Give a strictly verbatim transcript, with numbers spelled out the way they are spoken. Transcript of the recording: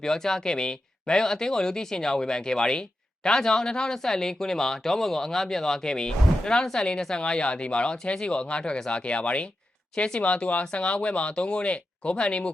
ပြောကြားခဲ့ပြီး မန်ယူအသင်းကိုလူသိရှင်ကြားဝေဖန်ခဲ့ပါတယ်။ဒါကြောင့်နှစ်ထောင့်နှစ်ဆယ့်လေးခုနှစ်မှာဒေါ့မွန်ကိုအငှားပြတ်သွားခဲ့ပြီးနှစ်ထောင့်နှစ်ဆယ့်လေး-နှစ်ဆယ့်ငါးရာသီမှာတော့ချဲဆီကိုအငှားထွက်ကစားခဲ့ရပါတယ်။ချဲဆီမှာသူဟာဆယ့်ငါးပွဲမှာသုံးဂိုးနဲ့ဂိုးဖန်တီးမှု